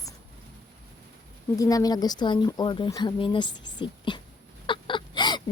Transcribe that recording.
Hindi namin nagustuhan yung order namin na sisig.